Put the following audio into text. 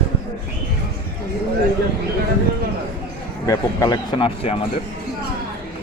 ব্যাপক কালেকশন আসছে আমাদের।